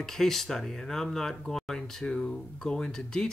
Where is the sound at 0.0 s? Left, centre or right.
Centre.